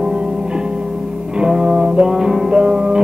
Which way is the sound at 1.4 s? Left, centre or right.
Centre.